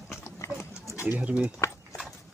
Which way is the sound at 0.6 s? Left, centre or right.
Left.